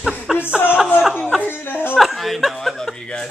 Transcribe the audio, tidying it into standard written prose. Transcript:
You're so lucky we're here to help you. I know, I love you guys.